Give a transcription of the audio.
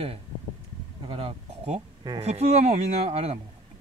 だからここ、普通はもうみんなあれだもん。